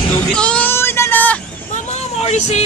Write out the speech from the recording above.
Uy, nana! My mom already said.